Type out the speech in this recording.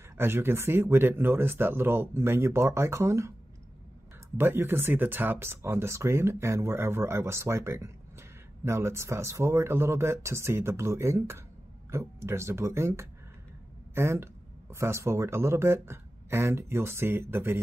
As you can see, we didn't notice that little menu bar icon, but you can see the taps on the screen and wherever I was swiping. Now let's fast forward a little bit to see the blue ink. Oh, there's the blue ink. And fast forward a little bit and you'll see the video.